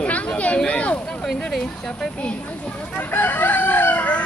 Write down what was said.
长颈鹿。张这里，小 baby。